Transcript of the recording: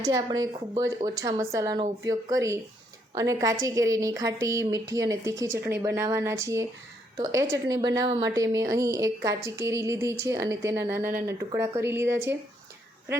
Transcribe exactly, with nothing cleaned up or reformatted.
આજે આપણે ખૂબ જ ઓછા મસાલાનો ઉપયોગ કરી અને કાચી કેરીની ખાટી, મીઠી અને તીખી ચટણી બનાવવાના છીએ. તો એ ચટણી બનાવવા માટે મેં અહીં એક કાચી કેરી લીધી છે અને તેના નાના નાના ટુકડા કરી લીધા છે. ફ્રેન્ડ.